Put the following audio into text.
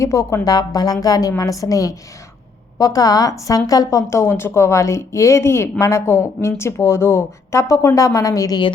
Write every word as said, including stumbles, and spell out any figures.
పోకుండా బలంగా నీ మనసుని ఒక సంకల్పంతో ఉంచుకోవాలి. ఏది మనకు మించిపోదు, తప్పకుండా మనం ఇది.